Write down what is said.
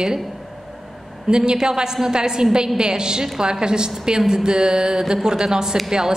Na minha pele vai-se notar assim bem bege, claro que às vezes depende da cor da nossa pele.